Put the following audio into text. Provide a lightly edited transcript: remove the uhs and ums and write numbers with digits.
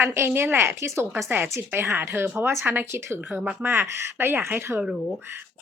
ฉันเองเนี่ยแหละที่ส่งกระแสจิตไปหาเธอ เพราะว่าฉันคิดถึงเธอมากๆ และอยากให้เธอรู้